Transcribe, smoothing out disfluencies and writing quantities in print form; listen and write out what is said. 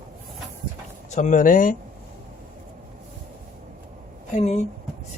전면에 팬이